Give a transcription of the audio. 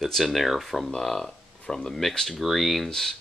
that's in there from the mixed greens.